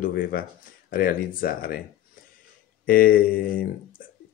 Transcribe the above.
Doveva realizzare. E